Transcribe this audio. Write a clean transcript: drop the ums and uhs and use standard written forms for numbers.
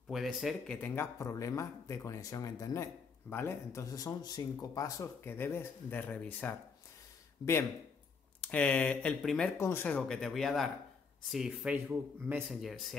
Puede ser que tengas problemas de conexión a internet, ¿vale? Entonces son 5 pasos que debes de revisar. Bien, el primer consejo que te voy a dar si Facebook Messenger se